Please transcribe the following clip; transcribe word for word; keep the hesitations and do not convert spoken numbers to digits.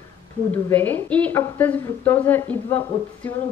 плодове. И ако тази фруктоза идва от силно